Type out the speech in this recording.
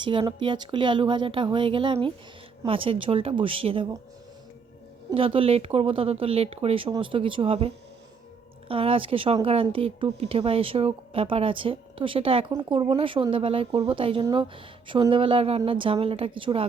কেন পেঁয়াজকলি আলু ভাজাটা হয়ে গেলে আমি মাছের ঝোলটা বসিয়ে দেবো। যত লেট করব তত তো লেট করে সমস্ত কিছু হবে। আর আজকে সংক্রান্তি, একটু পিঠে পায়েসেরও ব্যাপার আছে, তো সেটা এখন করব না, সন্ধেবেলায় করব। তাই জন্য সন্ধেবেলার রান্নার ঝামেলাটা কিছু রাখবো।